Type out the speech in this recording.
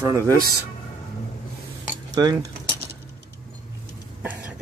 Front of this thing.